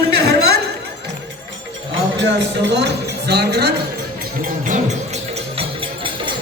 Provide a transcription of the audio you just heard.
मेहरबान, आपल्या समोर जागरण गोंधळ.